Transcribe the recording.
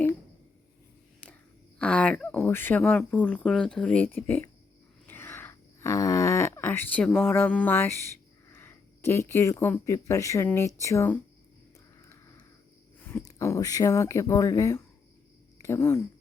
আর অবশ্যই আমার ভুলগুলো ধরিয়ে দিবে। আসছে মহরম মাস, কে কীরকম প্রিপারেশন নিচ্ছ অবশ্যই আমাকে বলবে, কেমন?